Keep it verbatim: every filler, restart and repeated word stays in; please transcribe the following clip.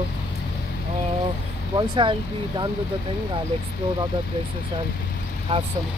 Uh, once I'll be done with the thing, I'll explore other places and have some.